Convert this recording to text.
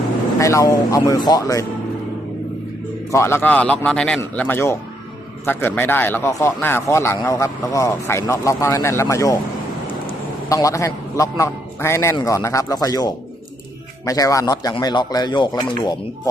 ให้เราเอามือเคาะเลย เคาะแล้วก็ล็อกน็อตให้แน่นแล้วมาโยก ถ้าเกิดไม่ได้แล้วก็เคาะหน้าเคาะหลังเอาครับ แล้วก็ไขน็อตล็อกน็อตให้แน่นแล้วมาโยก ต้องล็อกน็อตให้แน่นก่อนนะครับ แล้วค่อยโยก ไม่ใช่ว่าน็อตยังไม่ล็อกแล้วโยกแล้วมันหลวม